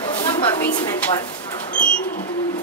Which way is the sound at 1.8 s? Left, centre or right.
Left.